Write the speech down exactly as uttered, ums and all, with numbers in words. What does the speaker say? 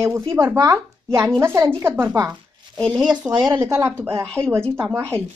وفي بأربعة، يعني مثلا دي كانت بأربعة، اللي هي الصغيرة اللي طالعه بتبقى حلوة دي وطعمها حلو.